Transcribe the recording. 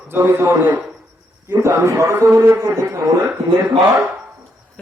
জমি জমা নেই, কিন্তু আমি সরজমিনে গিয়ে দেখলাম ওনার টিনের ঘর।